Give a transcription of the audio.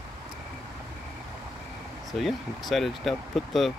So yeah, I'm excited to now put the